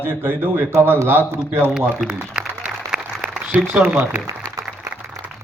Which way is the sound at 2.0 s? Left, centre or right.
Centre.